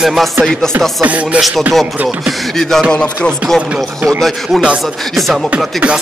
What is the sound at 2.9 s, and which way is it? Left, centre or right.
Music, centre.